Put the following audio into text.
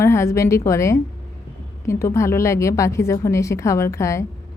আমার হাজব্যান্ডই করে, কিন্তু ভালো লাগে পাখি যখন এসে খাবার খায়।